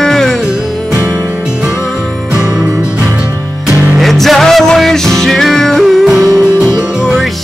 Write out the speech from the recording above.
And I wish you were.